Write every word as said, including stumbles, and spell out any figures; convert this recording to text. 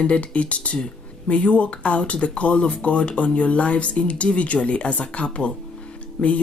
It to. May you walk out the call of God on your lives individually as a couple. May